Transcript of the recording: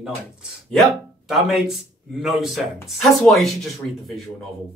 Night. Yep, that makes no sense. That's why you should just read the visual novel.